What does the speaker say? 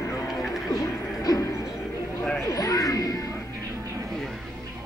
Alright.